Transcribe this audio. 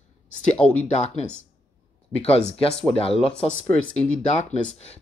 Stay out the darkness. Because guess what? There are lots of spirits in the darkness.